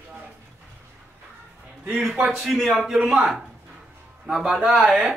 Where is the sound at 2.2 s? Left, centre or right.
Centre.